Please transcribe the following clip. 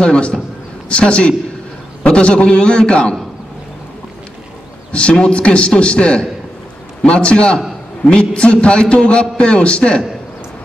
されました。しかし私はこの4年間、下野市として町が3つ対等合併をして、